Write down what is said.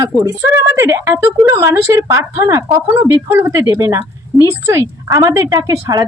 করব। ঈশ্বর আমাদের এতগুলো মানুষের প্রার্থনা কখনো বিফল হতে দেবে না, নিশ্চয়ই আমাদের ডাকে সাড়া।